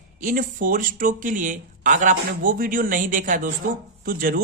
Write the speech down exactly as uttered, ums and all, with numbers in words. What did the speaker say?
In four stroke के लिए अगर आपने वो वीडियो नहीं देखा है दोस्तों तो जरूर।